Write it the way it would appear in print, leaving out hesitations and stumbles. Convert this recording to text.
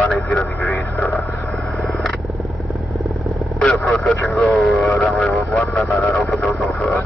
180 degrees, 2 knots. Clear for touch and go, runway 11, 9 Alpha Delta Alpha.